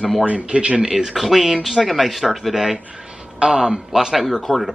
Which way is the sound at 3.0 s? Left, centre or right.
Centre.